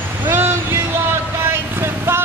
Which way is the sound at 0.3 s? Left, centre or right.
Right.